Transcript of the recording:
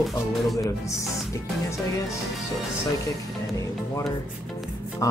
A little bit of stickiness, I guess. So a psychic and a water.